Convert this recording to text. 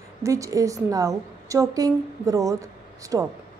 which is now choking growth.